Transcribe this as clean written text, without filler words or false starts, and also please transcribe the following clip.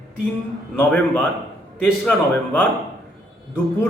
3 November, 3রা November দুপুর।